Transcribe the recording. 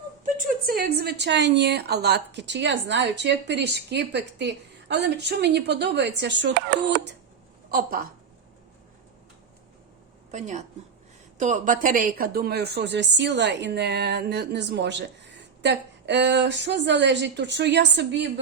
Печуться як звичайні оладки, чи я знаю, чи як пиріжки пекти. Але що мені подобається, що тут. Опа. Понятно. То батарейка, думаю, що вже сіла і не зможе. Так, що залежить тут? Що я собі.